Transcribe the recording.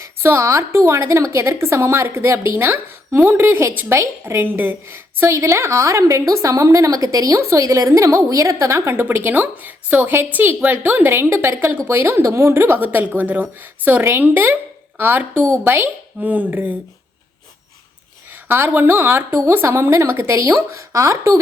So R2 ஆனது நமக்கு எதற்கு சமமாக இருக்குது அப்படின்னா 3h/2. So இதில் ஆரம் ரெண்டும் சமம்னு நமக்கு தெரியும். ஸோ இதிலிருந்து நம்ம உயரத்தை தான் கண்டுபிடிக்கணும். So H equal to இந்த ரெண்டு பெருக்கலுக்கு போயிடும், இந்த மூன்று வகுத்தலுக்கு வந்துடும். So 2 R2 by 3. R1-உம் R2-வும் சமம்னு நமக்கு தெரியும். R2.